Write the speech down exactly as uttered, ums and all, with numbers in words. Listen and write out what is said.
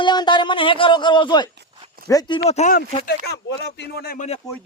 લેવાનું તારે મને હેકારો કરવો જોઈએ. વેચી નો થામ છટે કામ બોલાવતી નો નહીં મને કોઈ.